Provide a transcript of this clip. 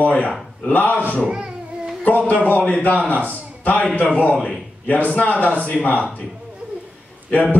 Moja. Lažu. Ko te voli danas, taj te voli, jer zna da si mati. Jer